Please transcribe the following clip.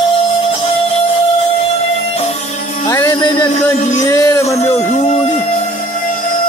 Aí levei minha candeeira, mas meu Júnior.